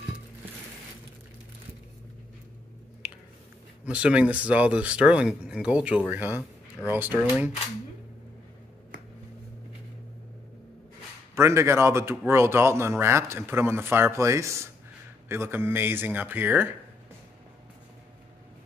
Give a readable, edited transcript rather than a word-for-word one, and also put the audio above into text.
I'm assuming this is all the sterling and gold jewelry, huh? Or all sterling? Mm-hmm. Brenda got all the Royal Doulton unwrapped and put them on the fireplace. They look amazing up here.